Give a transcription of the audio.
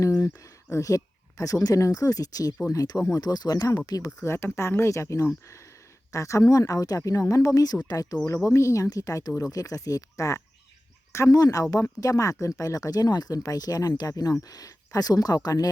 หนึ่งเฮ็ดผสมเทื่อหนึ่งคือสิฉีดพ่นให้ทั่วฮั้วทั่วสวนทั้งบักพริกบักเขือต่างๆเลยจ้ะพี่น้อง กะคำนวณเอาจ้ะพี่น้องมันบ่มีสูตรตายตัวแล้วบ่มีอีหยังที่ตายตัวดอกเฮ็ดเกษตรกะ คำนวณเอาบ่อย่ามากเกินไปแล้วก็อย่าน้อยเกินไปแค่นั้นจ้ะพี่น้อง ผสมเข้ากันแล้ว